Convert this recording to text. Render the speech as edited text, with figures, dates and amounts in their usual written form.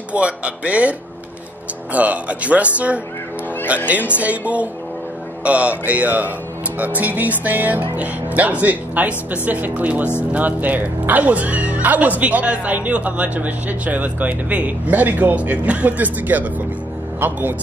Bought a bed, a dresser, an end table, a TV stand. That was it. I specifically was not there. I was because I knew how much of a shit show it was going to be. Maddie goes, if you put this together for me, I'm going to.